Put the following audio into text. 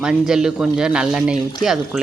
மஞ்சள் கொஞ்சம் நல்லெண்ணெய் ஊற்றி அதுக்குள்ளே.